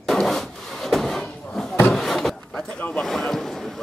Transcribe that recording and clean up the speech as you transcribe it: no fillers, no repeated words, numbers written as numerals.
I take down back when I.